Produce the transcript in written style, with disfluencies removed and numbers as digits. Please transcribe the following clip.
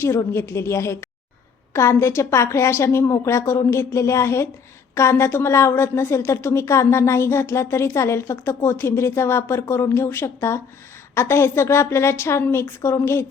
चिरून घेतलेली आहे. कांद्याच्या पाकळ्या अशा मी मोकळ्या करून घेतलेल्या आहेत. कांदा तुम्हाला आवडत नसेल तर तुम्ही कांदा नाही घातला तरी चालेल, फक्त कोथिंबीरीचा वापर करून घेऊ शकता. आता हे सगळं आपल्याला छान मिक्स करून घ्यायचं.